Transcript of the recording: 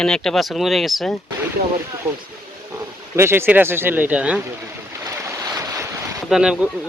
এখানে একটা বাছুর মরে গেছে। এটা আবার একটু কমছে। বেশি সিরিয়াস ছিল এটা। হ্যাঁ, সাবধানে।